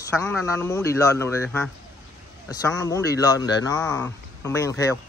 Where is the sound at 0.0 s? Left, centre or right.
Centre.